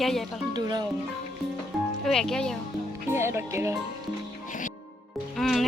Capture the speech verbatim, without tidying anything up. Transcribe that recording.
แก้ใหญ่ปะ ดูเรา เออแก้ใหญ่ เนี่ยดอกเกลือ อืม.